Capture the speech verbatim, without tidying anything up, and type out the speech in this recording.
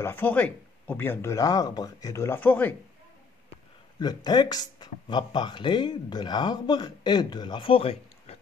La forêt, ou bien de l'arbre et de la forêt. Le texte va parler de l'arbre et de la forêt. Le